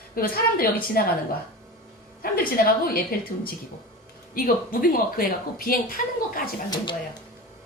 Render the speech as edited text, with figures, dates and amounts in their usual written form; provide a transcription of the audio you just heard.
그리고 사람들 여기 지나가는 거야. 사람들 지나가고 얘 벨트 움직이고. 이거 무빙 워크 해갖고 비행 타는 것까지 만든 거예요.